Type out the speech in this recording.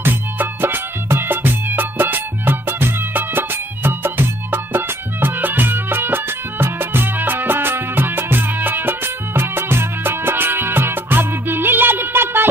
अब दिल लगता।